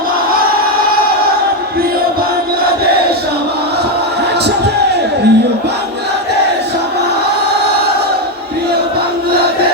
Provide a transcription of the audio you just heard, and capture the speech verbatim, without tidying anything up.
প্রিয় বাংলাদেশ আমার, একসাথে। প্রিয় বাংলাদেশ আমার, প্রিয় বাংলাদেশ।